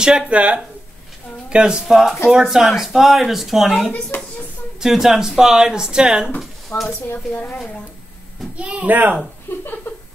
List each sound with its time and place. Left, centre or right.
0.0 s speech: centre
0.3 s a child's voice: right
6.7 s speech: left
8.5 s a child's voice: right